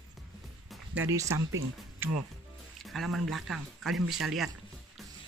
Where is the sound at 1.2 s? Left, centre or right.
Right.